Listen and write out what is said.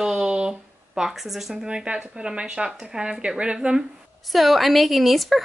Boxes or something like that to put on my shop to kind of get rid of them. So I'm making these for